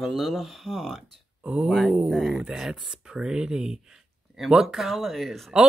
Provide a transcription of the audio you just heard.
A little heart. Oh, like that's pretty. And what color is it? Oh,